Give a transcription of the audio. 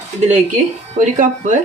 ഇതിലേക്ക് 1 കപ്പ്